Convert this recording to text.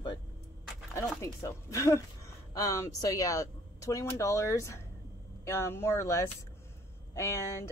But I don't think so. So yeah, $21, more or less. And